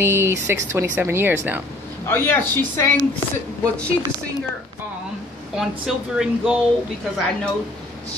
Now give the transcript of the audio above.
26, 27 years now. Oh yeah, she sang. Was she the singer on Silver and Gold? Because I know.